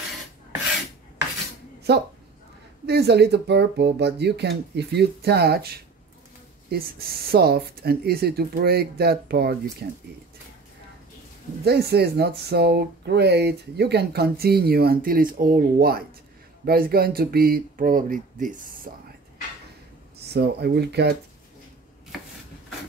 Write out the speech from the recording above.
So this is a little purple, but you can, if you touch, it's soft and easy to break. That part you can eat. This is not so great. You can continue until it's all white, but it's going to be probably this side. So I will cut.